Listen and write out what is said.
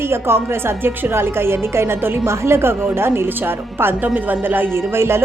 కాంగ్రెస్ అధ్యక్షురాలిగా ఎన్నికైన తొలి మహిళగా కూడా నిలిచారు. 1920లలో.